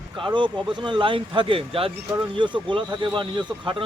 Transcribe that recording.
কারো professional line থাকে, যার কারো নিজস্ব গোলা থাকে বা নিজস্ব খাটানো।